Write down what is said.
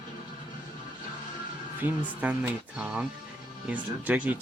Film Stanley Tong jest Jackie.